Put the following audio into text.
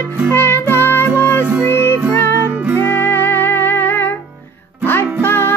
and I was free from care. I